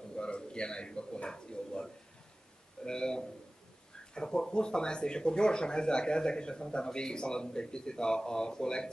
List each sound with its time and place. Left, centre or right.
0.1 s a man's voice: left